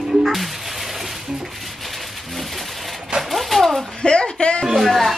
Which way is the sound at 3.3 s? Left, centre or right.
Centre.